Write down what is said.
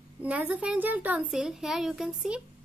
Nasopharyngeal tonsil, here you can see.